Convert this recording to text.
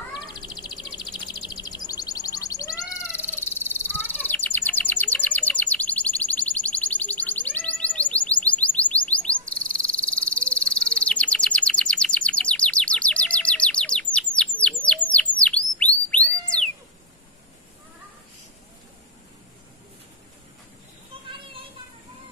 (no speech)